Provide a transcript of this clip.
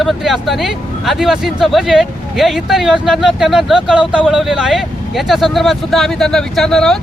मुख्यमंत्री असताना आदिवासींचं बजेट हे इतर योजनांना त्यांना न कळवता वळवलेलं आहे. याच्या संदर्भात सुद्धा आम्ही त्यांना विचारणार आहोत.